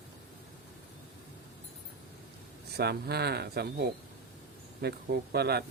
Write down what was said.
35 36 ไมโครฟารัด